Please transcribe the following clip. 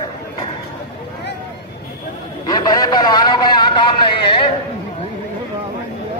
ये बड़े पहलवानों का यहाँ काम नहीं है।